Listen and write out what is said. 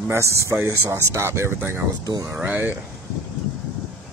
Message for you, so I stopped everything I was doing, right?